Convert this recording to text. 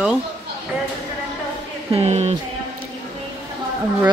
I